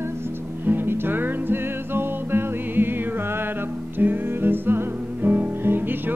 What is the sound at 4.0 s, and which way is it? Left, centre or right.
Music, right.